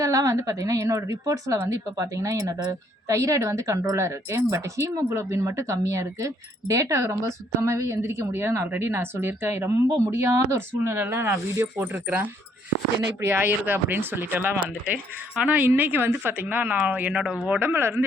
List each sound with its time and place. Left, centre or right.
0.0 s speech: right
13.3 s a woman's voice: right
17.7 s speech: right